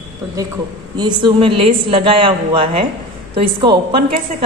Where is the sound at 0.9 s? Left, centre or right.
Centre.